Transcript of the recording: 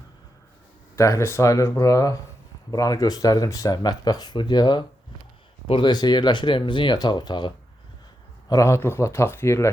Dəhliz sayılır bura. Buranı göstərdim sizə. Mətbəx studiya. Burada isə yerləşir evimizin yataq otağı. Rahatlıqla taxt yerləşir.